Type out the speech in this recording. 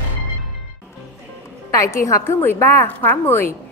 Tại kỳ họp thứ 13, khóa 10,